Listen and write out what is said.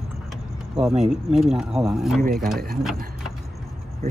Well, maybe not. Hold on. Maybe I got it. Hold on.